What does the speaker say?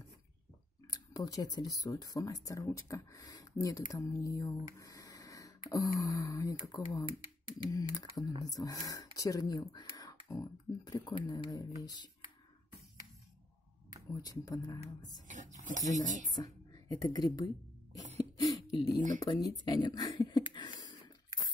Получается, рисует фломастер, ручка. Нету там у нее никакого, как оно называется, чернил. Вот. Ну, прикольная вещь. Очень понравилась. А тебе нравится? Это грибы или инопланетянин?